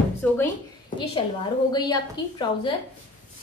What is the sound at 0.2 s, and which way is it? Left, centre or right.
Speech, centre.